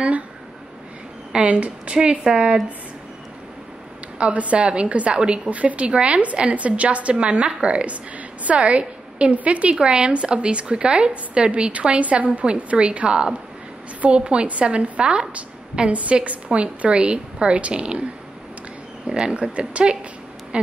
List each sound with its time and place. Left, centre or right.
1.4 s a woman's voice: right
2.3 s speech: centre
4.3 s a woman's voice: right
5.1 s a woman's voice: right
5.5 s a woman's voice: right
5.9 s a woman's voice: right
9.8 s a woman's voice: right
12.0 s a woman's voice: right
13.1 s a woman's voice: right
15.9 s a woman's voice: right
19.0 s a woman's voice: right